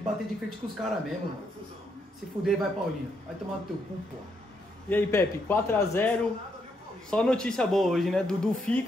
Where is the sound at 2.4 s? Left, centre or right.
Right.